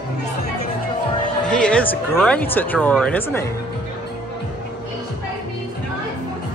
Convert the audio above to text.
He is great at drawing, isn't he?